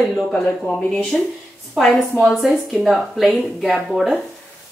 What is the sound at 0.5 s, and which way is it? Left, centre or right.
Speech, left.